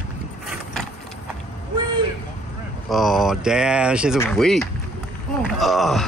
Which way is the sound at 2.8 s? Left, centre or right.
Centre.